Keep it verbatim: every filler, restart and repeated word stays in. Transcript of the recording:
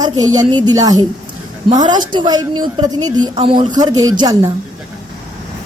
यांनी दिला आहे. महाराष्ट्र वाईब न्यूज प्रतिनिधी अमोल खरगे, जालना.